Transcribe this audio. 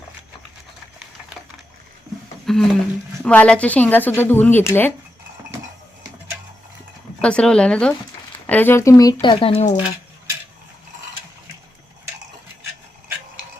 वालाच्या शेंगा सुद्धा धुवून घेतले, पसरवला ना तो. त्याच्यावरती मीठ टाक आणि ओवा.